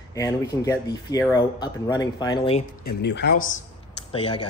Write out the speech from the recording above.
And we can get the Fiero up and running finally in the new house. But yeah, guys.